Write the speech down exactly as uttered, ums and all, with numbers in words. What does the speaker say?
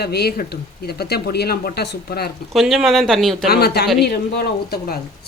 வேகட்டும். இதை பற்றி பொடியெல்லாம் போட்டால் சூப்பராக இருக்கும். கொஞ்சமாக தான் தண்ணி ஊற்றணும். ஆமாம், தண்ணி ரொம்பலாம் ஊற்றக்கூடாது.